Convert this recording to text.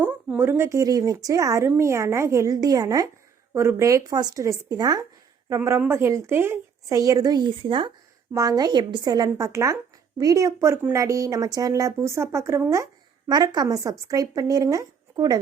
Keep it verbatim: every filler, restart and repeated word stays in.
முருங்கைக்கீரையும் வச்சு அருமையான ஹெல்த்தியான ஒரு பிரேக்ஃபாஸ்ட் ரெசிபி தான். ரொம்ப ரொம்ப ஹெல்த்து, செய்கிறதும் ஈஸி தான். வாங்க எப்படி செய்யலான்னு பார்க்கலாம். வீடியோக்கு போகிறதுக்கு முன்னாடி நம்ம சேனலை புதுசாக பார்க்குறவங்க மறக்காமல் சப்ஸ்கிரைப் பண்ணிடுங்க. கூட.